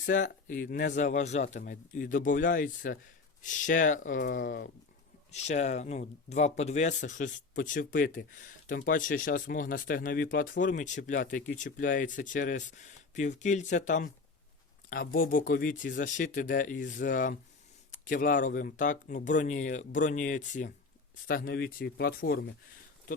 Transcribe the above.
Це і не заважатиме. І додається ще, ну, два подвеса, щось почепити. Тим паче, зараз можна стегнові платформи чіпляти, які чіпляються через півкільця там, або бокові ці защити, де із кевларовим, так, ну, броні ці стегнові ці платформи. То